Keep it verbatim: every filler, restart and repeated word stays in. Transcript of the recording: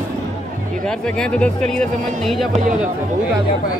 इधर से गए तो उधर से चलिए, इधर से नहीं जा पाइए, उधर से बहुत आगे।